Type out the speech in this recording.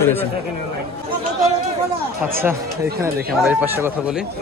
আচ্ছা, এখানে দেখি আমরা এই পাশে কথা বলি।